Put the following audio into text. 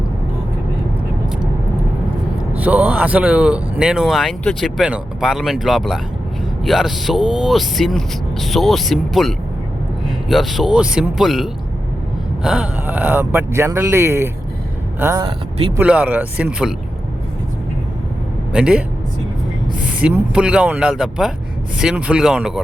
Okay భయ్యా, అయిపోతుంది. So అసలు నేను ఆయనతో చెప్పాను పార్లమెంట్ లోపల, you are so simple, you are so simple, but generally people are sinful. ఏంటి? సింపుల్గా ఉండాలి తప్ప సిన్ఫుల్గా ఉండకూడదు.